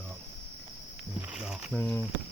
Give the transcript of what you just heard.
ดอกหนึ่ง